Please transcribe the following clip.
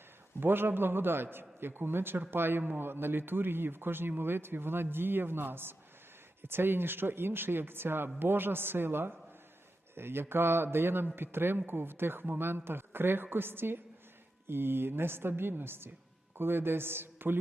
Божа благодать, яку ми черпаємо на літургії, в кожній молитві, вона діє в нас. І це є ніщо інше, як ця Божа сила, яка дає нам підтримку в тих моментах крихкості і нестабільності, коли десь.